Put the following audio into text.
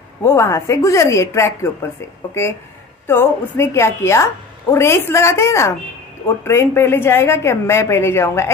वो वहां से गुजर रही है ट्रैक के ऊपर से। ओके, तो उसने क्या किया, वो रेस लगाते हैं ना, वो ट्रेन पहले जाएगा क्या मैं पहले जाऊंगा।